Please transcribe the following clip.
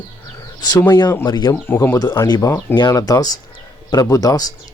Sumaiya Mariam, Mohammed Aniba, Gnanadas, Prabhudas,